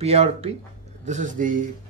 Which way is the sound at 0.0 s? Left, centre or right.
Centre.